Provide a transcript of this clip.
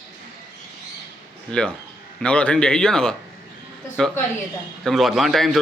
લ્યો, નવરા થઈને બેસી ગયો ને હવે. તો શું કરીએ તાર? તમે રોધવાનો ટાઈમ.